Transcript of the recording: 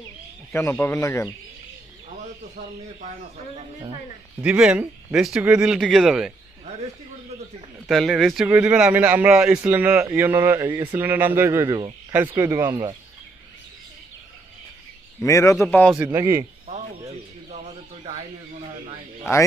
কেন পাবেন না কেন? আমাদের তো স্যার মেয়ে পায় না স্যার। দিবেন, রেজিস্ট্রি করে দিলে ঠিক যাবে। তাহলে রেজিস্ট্রি করে দিবেন, আমি না আমরা এই সিলিন্ডার ইউনোরা এই সিলিন্ডার নামজারি করে দেবো, খারিজ করে দেবো আমরা। মেয়েরাও তো পাওয়া উচিত নাকি? পাওয়া উচিত, কিন্তু আমাদের তো এটা আইনের মনে হয় নাই। আইন।